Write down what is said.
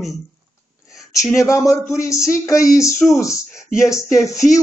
Cine va mărturisi că Iisus este Fiul